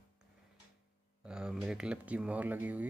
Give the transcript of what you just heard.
मेरे क्लब की मोहर लगी हुई।